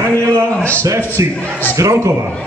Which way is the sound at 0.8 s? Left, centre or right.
Right.